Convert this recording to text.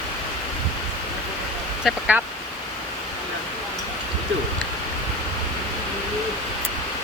ใส่ปากกับ